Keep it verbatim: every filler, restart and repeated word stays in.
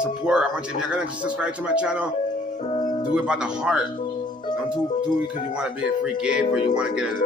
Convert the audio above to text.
Support. I want you, if you're gonna subscribe to my channel, do it by the heart. Don't do, do it because you want to be a free gift or you want to get a.